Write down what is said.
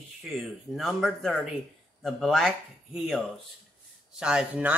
Shoes, number 30, the black heels, size 9.